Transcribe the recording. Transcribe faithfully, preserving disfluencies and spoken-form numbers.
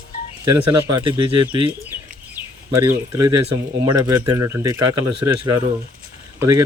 Janasena party, BJP మరియు తెలుగుదేశం ఉమ్మడి అభ్యర్థి అయినటువంటి కాకర్ల సురేష్ గారు ఉదయగిరి.